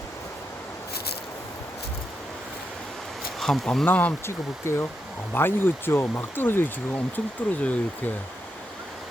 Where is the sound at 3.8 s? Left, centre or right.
Centre.